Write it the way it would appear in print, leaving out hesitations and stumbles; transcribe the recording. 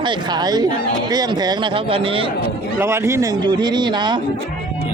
ให้ขายเกลี้ยงแผงนะครับ วันนี้รางวัลที่หนึ่งอยู่ที่นี่นะ